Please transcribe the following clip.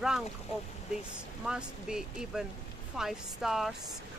Rank of this must be even 5 stars.